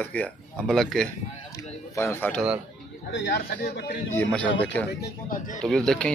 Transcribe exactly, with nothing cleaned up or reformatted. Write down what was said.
अम्बलक के फाइनल साठ हज़ार। ये माशाल्लाह देखें तो भी देखें।